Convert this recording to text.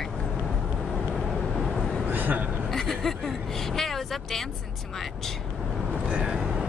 Hey, I was up dancing too much. Yeah.